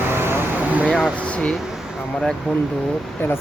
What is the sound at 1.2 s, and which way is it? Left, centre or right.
Speech, left.